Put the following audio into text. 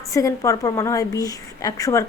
Second পর পর মনে হয় 20-100 বার।